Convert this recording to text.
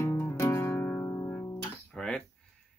All right.